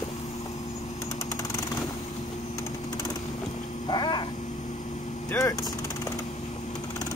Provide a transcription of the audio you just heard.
Ah! Dirt!